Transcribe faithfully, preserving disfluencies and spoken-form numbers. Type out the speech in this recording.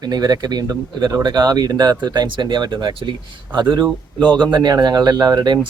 പിന്നെ ഇവരൊക്കെ വീണ്ടും ഇവരുടെ കൂടെ ആ വീടിന്റെ അകത്ത് ടൈം സ്പെൻഡ് ചെയ്യാൻ പറ്റുന്നത്. ആക്ച്വലി അതൊരു ലോകം തന്നെയാണ് ഞങ്ങളുടെ എല്ലാവരുടെയും.